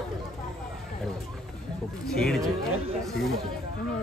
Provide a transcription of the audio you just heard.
ക്ഷീണിച്ചു ക്ഷീണിച്ചു.